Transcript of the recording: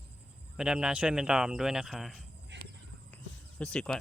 มาดำนาช่วยแม่ดอมด้วยนะคะ รู้สึกว่า